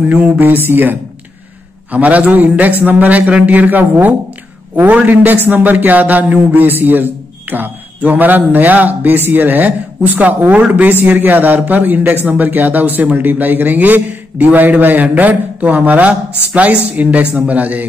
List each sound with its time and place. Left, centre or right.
0.1 s a man's voice: right